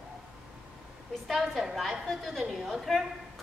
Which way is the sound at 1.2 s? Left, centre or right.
Centre.